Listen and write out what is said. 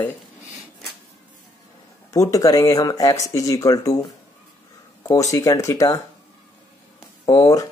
Put करेंगे हम x is equal to cosecant theta और।